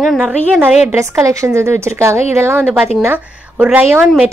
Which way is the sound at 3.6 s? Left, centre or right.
Right.